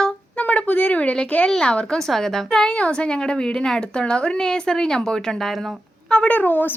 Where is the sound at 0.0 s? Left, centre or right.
Left.